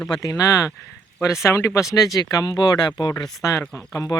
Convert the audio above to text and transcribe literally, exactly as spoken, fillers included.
பார்த்திங்கன்னா ஒரு seventy percentage கம்போட பவுட்ரஸ் தான் இருக்கும். கம்போ.